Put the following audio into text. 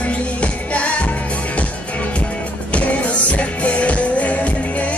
Que no se puede.